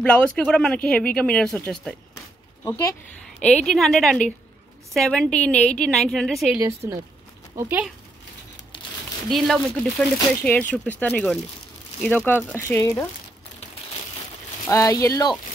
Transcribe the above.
బ్లౌజ్కి కూడా మనకి హెవీగా మిరర్స్ వచ్చేస్తాయి. ఓకే, 1800 అండి. 17, 18, 1900 సేల్ చేస్తున్నారు. ఓకే, దీనిలో మీకు different different shades చూపిస్తాను. ఇగోండి, ఇదొక షేడ్, ఎల్లో.